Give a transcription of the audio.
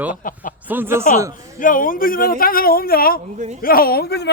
손 썼어. 야, 원근이 말고 딴 사람 없냐? 원근이? 야, 원근이.